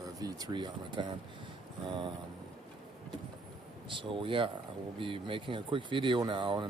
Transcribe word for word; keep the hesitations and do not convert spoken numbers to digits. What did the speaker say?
V three Armattan. Um, so yeah, I will be making a quick video now, and